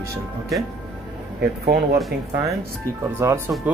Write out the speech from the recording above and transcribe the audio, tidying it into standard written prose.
Okay, headphone working fine, speakers also good.